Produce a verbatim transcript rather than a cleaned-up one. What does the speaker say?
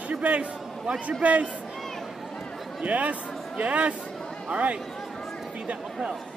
Your base. Watch your base. Yes, yes. All right. Feed that lapel.